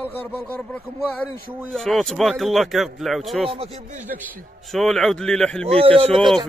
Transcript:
الغرب الغرب راكم واعرين شوية. شوف تبارك الله كيرد العود، شوف. ما كيبغيش داك الشيء. شو العود الليلة حلميكه، شوف.